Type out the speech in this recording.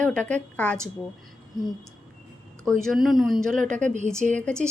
ওটাকে কাচবো, ওই জন্য নুন জলে ওটাকে ভিজিয়ে রেখেছি।